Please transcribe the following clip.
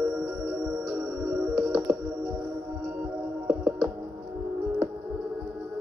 (no speech)